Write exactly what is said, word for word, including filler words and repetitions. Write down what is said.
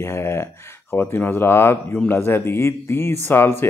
है। ख़वातीन हज़रात, युमना ज़ैदी तीस साल से।